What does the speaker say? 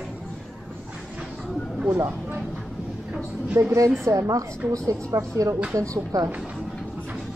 Cola. Begrenser maks to sixpack Zero uten sukker.